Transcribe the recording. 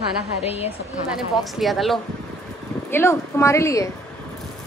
खाना खा रही है सब। मैंने बॉक्स लिया था, लो ये लो तुम्हारे लिए।